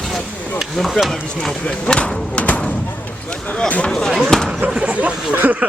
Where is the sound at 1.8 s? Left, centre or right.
Centre.